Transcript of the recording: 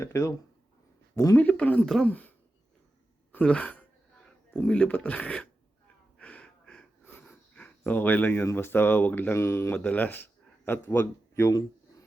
Pero bumili pa ng drum. Diba? Bumili pa talaga. Okay lang yun. Basta wag lang madalas. At wag yung